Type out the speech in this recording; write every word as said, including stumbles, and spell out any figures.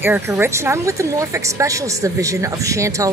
Erica Rich, and I'm with the Norfolk Specialist Division of Shantel.